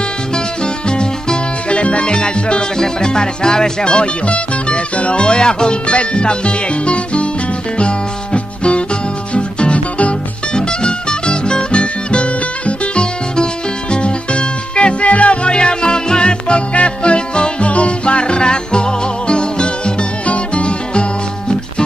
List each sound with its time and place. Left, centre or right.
0.8 s music: left
4.6 s music: left
5.2 s music: left
10.5 s music: left
15.5 s music: left
20.2 s music: left